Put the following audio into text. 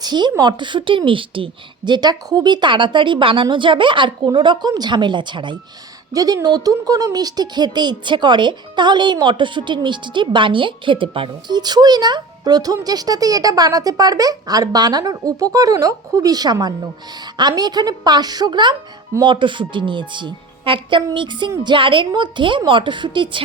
মটরশুঁটির মিষ্টি, যেটা খুবই তাড়াতাড়ি বানানো যাবে আর কোনো রকম ঝামেলা ছাড়াই। যদি নতুন কোনো মিষ্টি খেতে ইচ্ছে করে তাহলে এই মটরশুঁটির মিষ্টিটি বানিয়ে খেতে পারো। কিছুই না, প্রথম চেষ্টাতেই এটা বানাতে পারবে আর বানানোর উপকরণও খুবই সামান্য। আমি এখানে 500 গ্রাম মটরশুঁটি নিয়েছি। একটা মিক্সিং জারের মধ্যে মটরশুঁটি।